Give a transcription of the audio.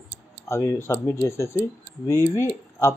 అవి సబ్మిట్ చేసేసి వివి.